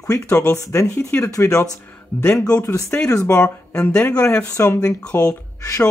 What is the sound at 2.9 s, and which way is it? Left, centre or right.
Speech, left.